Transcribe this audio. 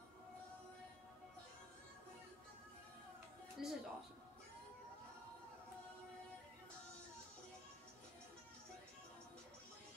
This is awesome.